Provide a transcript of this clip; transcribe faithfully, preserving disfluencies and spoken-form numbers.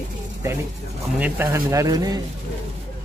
Teknik pemerintah negara ni.